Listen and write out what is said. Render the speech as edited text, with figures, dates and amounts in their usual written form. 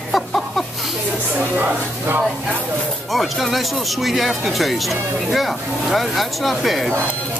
Oh, it's got a nice little sweet aftertaste. Yeah, that's not bad.